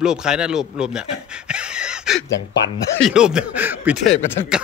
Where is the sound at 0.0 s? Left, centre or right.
Centre.